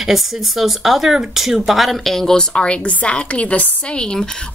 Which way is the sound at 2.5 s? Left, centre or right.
Left.